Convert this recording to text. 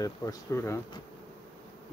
Postura.